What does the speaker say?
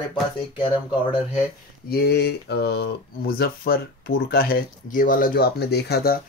पास एक कैरम का ऑर्डर है, ये मुजफ्फरपुर का है, ये वाला जो आपने देखा था।